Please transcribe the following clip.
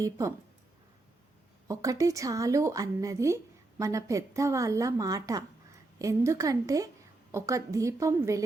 దీపం ఒకటి చాలు అన్నది మన పెద్దవాళ్ళ మాట. ఎందుకంటే ఒక దీపం.